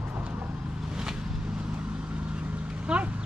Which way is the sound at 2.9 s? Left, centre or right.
Centre.